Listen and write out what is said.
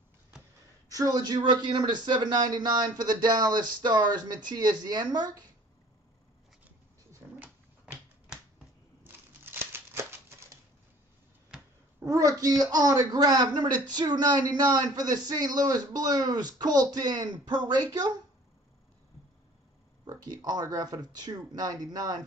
Trilogy rookie number to 799 for the Dallas Stars, Mattias Janmark. Rookie autograph number to 299 for the St. Louis Blues, Colton Parayko. Rookie autograph out of 299.